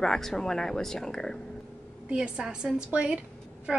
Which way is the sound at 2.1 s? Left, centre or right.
Centre.